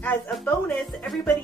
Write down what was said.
As a bonus, everybody